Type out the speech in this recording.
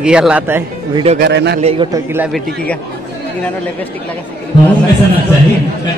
गया लाता है वीडियो करे ना ले गोटो किला बेटी की का इनानो लिपस्टिक लगा।